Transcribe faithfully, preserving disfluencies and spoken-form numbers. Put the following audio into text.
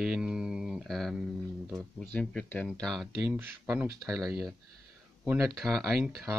Den, ähm, wo sind wir denn da? Dem Spannungsteiler hier. hundert K, ein K.